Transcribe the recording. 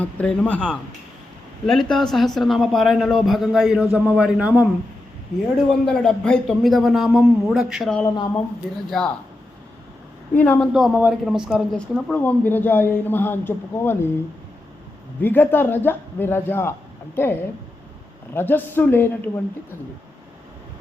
మాత్రే నమః. లలితా సహస్రనామ పారాయణలో భాగంగా ఈరోజు అమ్మవారి నామం 779వ నామం, మూడక్షరాల నామం విరజ. ఈ నామంతో అమ్మవారికి నమస్కారం చేసుకున్నప్పుడు ఓం విరజాయ నమః అని చెప్పుకోవాలి. విగత రజ విరజ అంటే రజస్సు లేనటువంటి తల్లి.